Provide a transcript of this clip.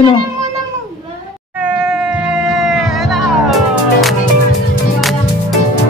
Ano?